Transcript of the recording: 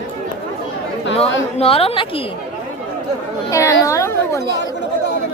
নরম নাকি? এরা নরম নেবো না।